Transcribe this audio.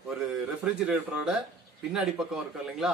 ஒரு ரெஃப்ரிஜிரேட்டரோட பின்னாடி பக்கம் இருக்கும் இல்லைங்களா,